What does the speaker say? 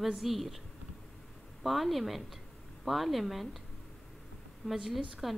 वज़ीर। Parliament, parliament मजलिस का।